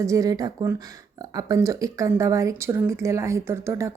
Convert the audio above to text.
जिरे टाकून आपण जो एक कांदा बारीक चिरून घेतलेला आहे तर तो टाकून.